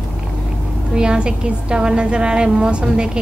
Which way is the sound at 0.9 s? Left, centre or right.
Centre.